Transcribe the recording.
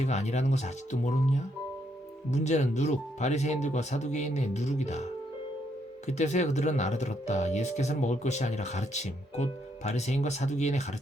아니라는 것을 아직도 모르느냐? 문제는 누룩, 바리새인들과 사두개인의 누룩이다. 그때서야 그들은 알아들었다. 예수께서는 먹을 것이 아니라 가르침, 곧 바리새인과 사두개인의